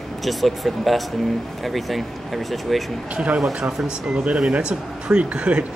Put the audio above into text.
Just look for the best in everything, every situation. Can you talk about conference a little bit? I mean, that's a pretty good